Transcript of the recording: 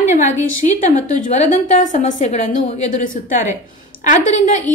ಸಾಮಾನ್ಯವಾಗಿ ಶೀತ ಮತ್ತು ಜ್ವರದಂತಹ ಸಮಸ್ಯೆಗಳನ್ನು ಎದುರಿಸುತ್ತಾರೆ. ಆದ್ದರಿಂದ.